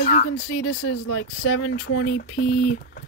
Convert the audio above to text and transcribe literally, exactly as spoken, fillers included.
As you can see, this is like seven twenty p.